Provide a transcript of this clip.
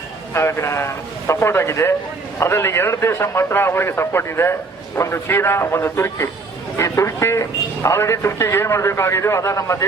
Support ಆಗಿದೆ. ಅದರಲ್ಲಿ ಎರಡು ದೇಶ ಮಾತ್ರ ಅವರಿಗೆ ಸಪೋರ್ಟ್ ಇದೆ, ಒಂದು ಚೀನಾ, ಒಂದು ತುರ್ಕಿ. ಈ ತುರ್ಕಿ ಆಲ್ರೆಡಿ ತುರ್ಕಿಗೆ ಏನ್ ಮಾಡಬೇಕಾಗಿದೆಯೋ ಅದ ನಮ್ಮ.